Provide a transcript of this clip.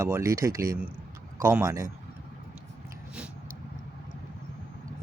ပေါ့လေးထိတ်ကလေးကောင်းပါတယ်။